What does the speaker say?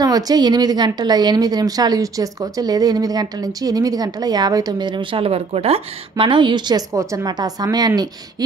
వచ్చే 8 గంటల 8 నిమిషాలు యూజ్ చేసుకోవచ్చు, లేదా 8 గంటల నుంచి 8 గంటల 59 నిమిషాల వరకు కూడా మనం యూజ్ చేసుకోవచ్చు అనమాట ఆ సమయాన్ని.